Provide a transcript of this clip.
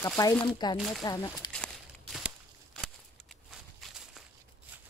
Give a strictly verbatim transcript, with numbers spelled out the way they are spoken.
ก็ไปนำกันนะจ้าเนาะ